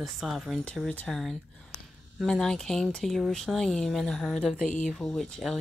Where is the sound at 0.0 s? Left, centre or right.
Centre.